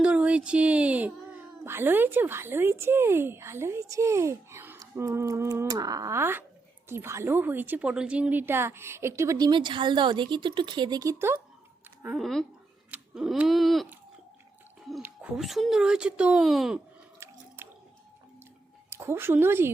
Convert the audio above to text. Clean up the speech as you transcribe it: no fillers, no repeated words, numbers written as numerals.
সুন্দর হয়েছে, ভালো হয়েছে, ভালো হয়েছে, ভালো হয়েছে। আহ, কি ভালো হয়েছে পটল চিংড়িটা। একটু এবার ডিমের ঝাল দাও, দেখি তো, একটু খেয়ে দেখি তো। খুব সুন্দর হয়েছে তো, খুব সুন্দর হয়েছে।